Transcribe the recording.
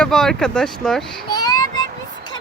Merhaba arkadaşlar. Merhaba, biz.